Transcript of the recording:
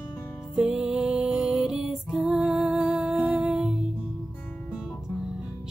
Fate is kind.